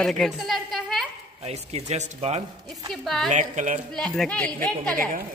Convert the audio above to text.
Blue colour का है। इसके जस्ट बाद इसके बाद black colour, black नहीं, रेड कलर।